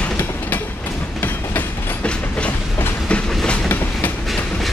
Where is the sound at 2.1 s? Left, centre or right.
Centre.